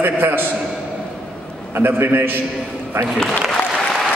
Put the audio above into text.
Every person and every nation. Thank you.